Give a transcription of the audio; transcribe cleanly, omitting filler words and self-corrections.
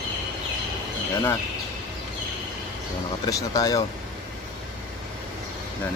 Ayan na. So, nakatres na tayo. Yan.